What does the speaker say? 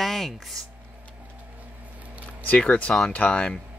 Thanks. Secret song time.